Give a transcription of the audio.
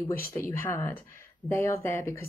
Wish that you had. They are there because